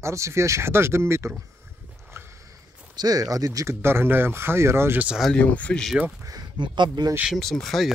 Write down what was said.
عرفتي فيها شي 11 متر. سي غادي تجيك الدار هنايا مخيرة، جات عالية ومفجه، مقابله الشمس مخيرة.